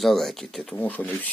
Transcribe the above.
Залетіти, тому що не всі.